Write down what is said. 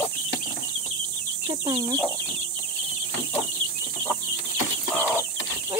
แค่ตังนะ